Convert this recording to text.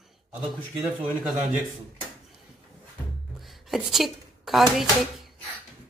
Ada kuş gelirse oyunu kazanacaksın. Hadi çek. Kahveyi çek.